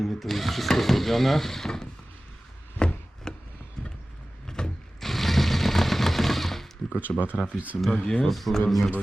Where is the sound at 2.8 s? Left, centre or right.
Centre.